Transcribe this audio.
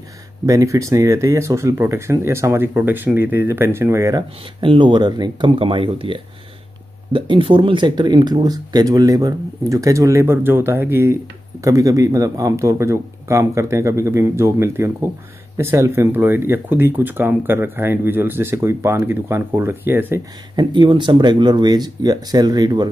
Benefits नहीं रहते या सोशल प्रोटेक्शन या सामाजिक प्रोटेक्शन नहीं रहते, जैसे पेंशन वगैरह, and lower earning, कम कमाई होती है। The informal sector includes casual labour, जो कैजुअल लेबर जो होता है कि कभी कभी मतलब आमतौर पर जो काम करते हैं कभी कभी जॉब मिलती है उनको, या सेल्फ एम्प्लॉयड या खुद ही कुछ काम कर रखा है इंडिविजुअल्स, जैसे कोई पान की दुकान खोल रखी है ऐसे, and even some regular wage या सैलरीड वर्क।